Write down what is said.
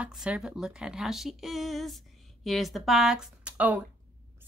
Her, but look at how she is. Here's the box. Oh,